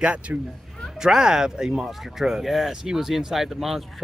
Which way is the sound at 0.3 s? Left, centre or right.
Right.